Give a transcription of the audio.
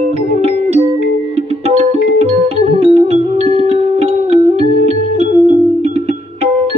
(no speech)